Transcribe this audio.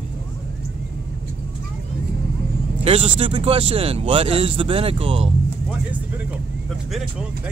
Here's a stupid question. What is the binnacle? What is the binnacle? The binnacle.